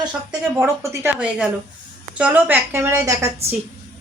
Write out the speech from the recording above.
সব থেকে বড় ক্ষতিটা হয়ে গেল। চলো ব্যাক ক্যামেরায় দেখাচ্ছি।